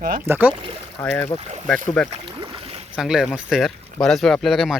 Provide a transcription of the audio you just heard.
दाखव. हा आहे बघ, back to back. चांगलं आहे, मस्त आहे यार. बराच वेळ आपल्याला काही मासे.